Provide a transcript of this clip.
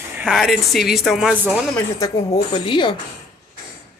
A área de serviço tá uma zona, mas já tá com roupa ali, ó.